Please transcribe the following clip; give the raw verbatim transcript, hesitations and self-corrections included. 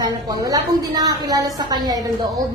Ano po, wala pong di nakakilala sa kanya, even the old.